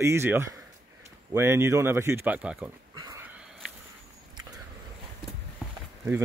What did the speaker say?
Easier when you don't have a huge backpack on. Even